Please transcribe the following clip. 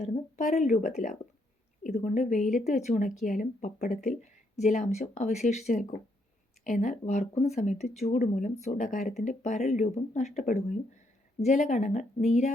പരൽ രൂപത്തിലാകുന്നു. ഇതുകൊണ്ട് വെയിലത്ത് വെച്ച് ഉണക്കിയാലും പപ്പടത്തിൽ ജലാംശം അവശേഷിച്ച് നിൽക്കും. എന്നാൽ വറുക്കുന്ന സമയത്ത് ചൂട് മൂലം സോഡാകാരത്തിന്റെ പരൽ രൂപം നഷ്ടപ്പെടുകയും ജലകണങ്ങൾ.